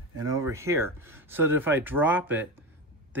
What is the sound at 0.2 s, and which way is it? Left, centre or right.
Speech, centre.